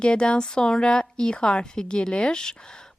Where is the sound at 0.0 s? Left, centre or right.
Centre.